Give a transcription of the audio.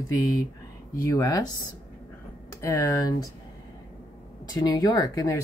The U.S. and to New York. And there's